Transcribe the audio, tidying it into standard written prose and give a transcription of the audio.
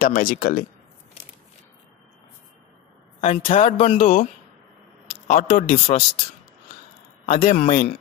ಮ್ಯಾಜಿಕಲ್ಲಿ. And third ಬಂದು auto defrost, ಅದೇ main.